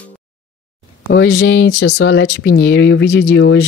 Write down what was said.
Oi gente, eu sou a Leti Pinheiro e o vídeo de hoje